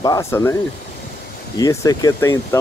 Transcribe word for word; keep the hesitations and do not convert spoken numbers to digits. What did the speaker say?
Passa, né? E esse aqui até então.